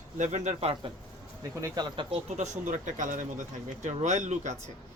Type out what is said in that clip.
Lavender purple, দেখুন এই কালারটা কতটা সুন্দর একটা কালারের মধ্যে থাকবে, একটা রয়্যাল লুক আছে।